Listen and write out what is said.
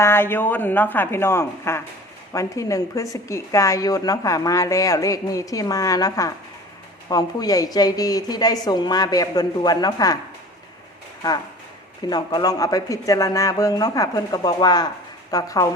ายนเนาะค่ะพี่น้องค่ะ วันที่1พฤศจิกายนเนาะค่ะมาแล้วเลขมีที่มาเนาะค่ะ ของผู้ใหญ่ใจดีที่ได้ส่งมาแบบด่วนๆเนาะค่ะ ค่ะ พี่น้องก็ลองเอาไปพิจารณาเบิ่งเนาะค่ะ เพิ่นก็บอกว่าก็เข้า